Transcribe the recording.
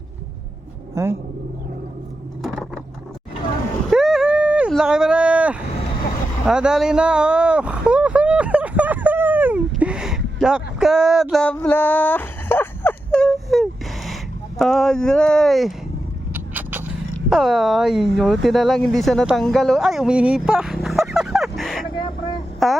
Ay. Yehey! Laki pare! Adali na oh! Jacket, labla! Oh, Dre! Ay, buti na lang hindi siya natanggal. Oh. Ay, umihi pa. Ha?